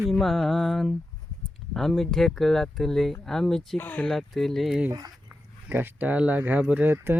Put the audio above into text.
मान. आम्ही ढेकळातले, आम्ही चिखलातले, कष्टाला घाबरत.